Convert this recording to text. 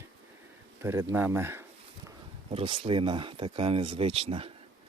Перед нами рослина така незвична.